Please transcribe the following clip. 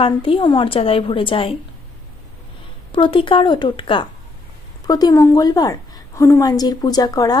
শান্তি ও মর্যাদায় ভরে যায়। প্রতিকার ও টোটকা। প্রতি মঙ্গলবার হনুমানজির পূজা করা।